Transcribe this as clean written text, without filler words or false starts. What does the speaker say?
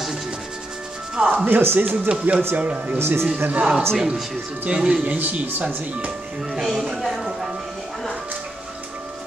没有学生就不要教了，有学生当然要教。会有学生，这个延续算是有的。